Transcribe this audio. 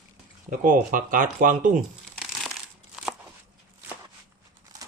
แล้วก็ผักกาดกวางตุ้ง